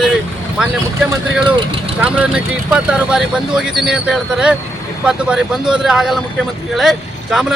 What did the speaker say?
ಮಾನ್ಯ ಮುಖ್ಯಮಂತ್ರಿಗಳು ಚಾಮರಾಜನಗರಕ್ಕೆ 26 ಬಾರಿ ಬಂದು ಹೋಗಿದ್ದೀನಿ ಅಂತ ಹೇಳ್ತಾರೆ. 20 ಬಾರಿ ಬಂದು ಹೋದ್ರೆ ಆಗಲ್ಲ ಮುಖ್ಯಮಂತ್ರಿಗಳೇ.